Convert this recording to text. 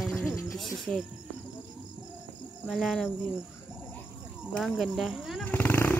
And this is it. Malanog view. Ba, ang ganda.